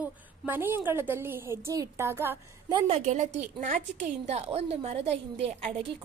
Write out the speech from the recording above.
ಮನೆಯಂಗಳದಲ್ಲಿ ಹೆಜ್ಜೆ ಇಟ್ಟಾಗ ನನ್ನ ಗೆಳತಿ ನಾಚಿಕೆಯಿಂದ ಒಂದು ಮರದ ಹಿಂದೆ ಅಡಗಿ.